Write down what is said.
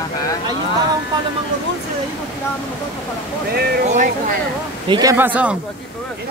Ahí estaba un palo de mango dulce, de ahí nos tirábamos nosotros para la poza. ¿Y qué pasó?